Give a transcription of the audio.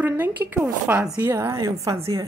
Nem o que que eu fazia. Eu fazia.